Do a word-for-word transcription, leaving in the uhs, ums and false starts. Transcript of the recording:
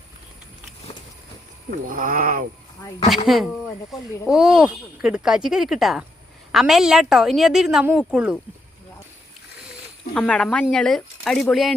ഓ, കിടുക്കാച്ചി കരിക്കിട്ടാ അമ്മ. അല്ല കേട്ടോ, ഇനി അതിരുന്നാ മൂക്കുള്ളൂ. അമ്മയുടെ മഞ്ഞള് അടിപൊളിയായി.